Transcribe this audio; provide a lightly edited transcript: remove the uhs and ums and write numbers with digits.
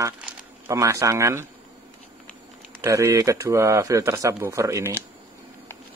Pemasangan dari kedua filter subwoofer ini.